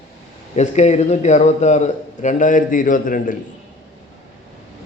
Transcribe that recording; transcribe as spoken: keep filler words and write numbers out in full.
S K ഇരുന്നൂറ്റി അറുപത്താറ് രണ്ടായിരത്തി ഇരുപത്തിരണ്ടിൽ.